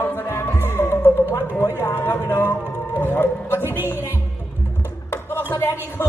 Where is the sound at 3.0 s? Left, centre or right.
Left.